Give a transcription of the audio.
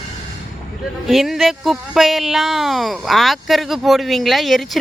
இந்த குப்பையெல்லாம் ஆக்கருக்கு போடுவீங்களா, எரிச்சு?